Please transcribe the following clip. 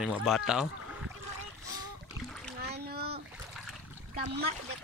Yung mga bata oh. Ano? Gamay.